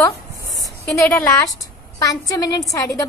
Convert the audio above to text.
କିନ୍ତୁ ଏଇଟା last 5 minute ଛାଡ଼ିଦେବା।